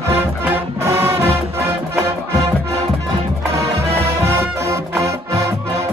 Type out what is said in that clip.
(no speech)